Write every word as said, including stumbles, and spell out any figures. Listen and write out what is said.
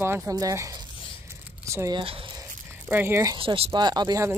On from there. So yeah, right here is our spot. I'll be having.